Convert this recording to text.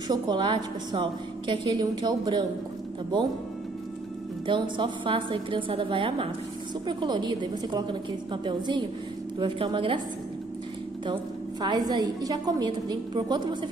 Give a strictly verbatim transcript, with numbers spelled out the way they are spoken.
Chocolate, pessoal, que é aquele um que é o branco, tá bom? Então, só faça, a criançada vai amar. Super colorida, e você coloca naquele papelzinho, vai ficar uma gracinha. Então, faz aí e já comenta por quanto você